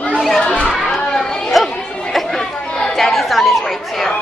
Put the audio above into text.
Oh, Daddy's on his way too.